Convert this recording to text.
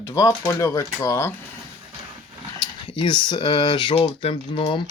Два польовика із жовтим дном.